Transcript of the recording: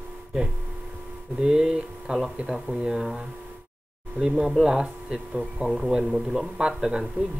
Oke, jadi kalau kita punya 15 itu kongruen modulo 4 dengan 7,